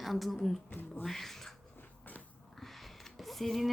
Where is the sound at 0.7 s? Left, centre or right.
Left.